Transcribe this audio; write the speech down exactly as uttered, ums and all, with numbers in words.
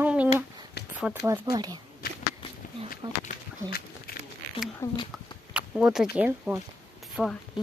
У меня вот во дворе. Вот один, вот два.